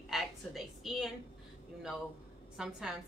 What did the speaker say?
React to their skin. You know, sometimes.